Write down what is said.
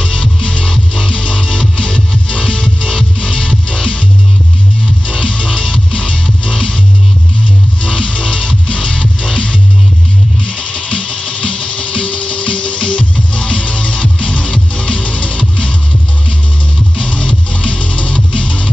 (no speech)